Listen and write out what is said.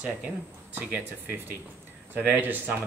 Second to get to 50. So they're just some of